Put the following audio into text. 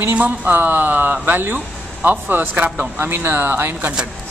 Minimum value of scrap down, I mean iron content.